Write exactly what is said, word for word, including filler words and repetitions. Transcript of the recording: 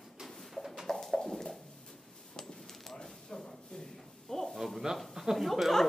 お、危な。よかっ